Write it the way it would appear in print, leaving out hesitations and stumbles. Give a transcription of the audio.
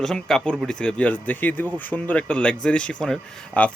কাপড় বিডি থেকে। ভিউয়ার্স, দেখিয়ে দিব খুব সুন্দর একটা লাক্সারি শিফনের।